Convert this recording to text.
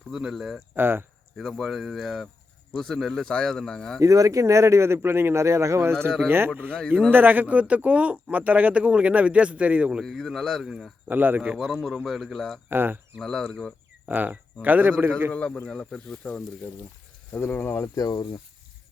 புது நெல். இதை புதுசு நெல் சாயாதுன்னாங்க. இது வரைக்கும் நேரடி விதைப்பில் நீங்கள் நிறைய ரகம் விதைச்சிருப்பீங்க. போட்டிருக்கேன். இது இந்த ரகத்துக்கும் மற்ற ரகத்துக்கும் உங்களுக்கு என்ன வித்தியாசம் தெரியுது உங்களுக்கு? இது நல்லா இருக்குங்க. நல்லா இருக்கு. உரமும் ரொம்ப எடுக்கல. நல்லா இருக்கு. கதிர் எப்படி இருக்கு? கதிரெல்லாம் பாருங்க, நல்லா பெருசு பெருசாக வந்திருக்கு. அது கதிரெல்லாம் நல்லா வளர்த்தியாக வருங்க.